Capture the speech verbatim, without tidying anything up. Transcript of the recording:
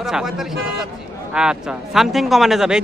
আচ্ছা আচ্ছা, সামথিং কমানো যাবে।